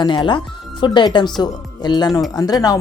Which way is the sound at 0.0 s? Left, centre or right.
Centre.